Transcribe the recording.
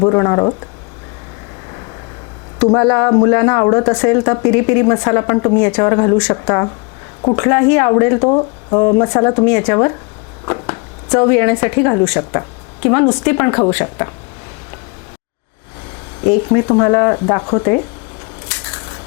भरणार आहोत. तुम्हाला मुलांना आवडत असेल तर पिरी पिरी मसाला पण तुम्ही याच्यावर घालू शकता. कुठलाही आवडेल तो मसाला तुम्ही याच्यावर चव येण्यासाठी घालू शकता किंवा नुसती पण खाऊ शकता. एक मी तुम्हाला दाखवते.